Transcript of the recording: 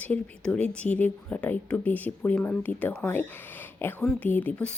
ভিতরে জিরে গুঁড়াটা একটু বেশি পরিমাণ দিতে হয়। এখন দিয়ে দিব।